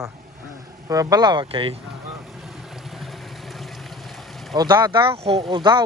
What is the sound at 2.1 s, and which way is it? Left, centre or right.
Vehicle, centre.